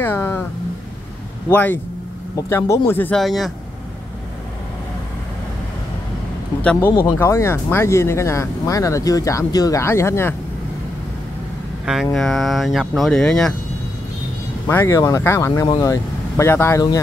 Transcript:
Quay 140cc nha, 140 phân khối nha, máy zin này cả nhà, máy này là chưa chạm chưa gã gì hết nha, hàng nhập nội địa nha. Máy kêu bằng là khá mạnh nha mọi người, ba da tay luôn nha.